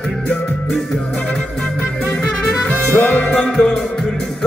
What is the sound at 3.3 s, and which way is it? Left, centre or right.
Music, centre.